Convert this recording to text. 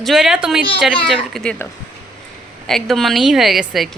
জয়রা তুমি জাবিরকে দিয়ে দাও, একদম মানে ই হয়ে গেছে আর কি।